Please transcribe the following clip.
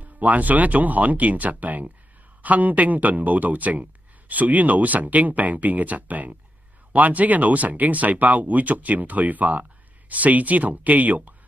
患上一種罕見疾病——亨丁頓舞蹈症，屬於腦神經病變嘅疾病。患者嘅腦神經細胞會逐漸退化，四肢同肌肉。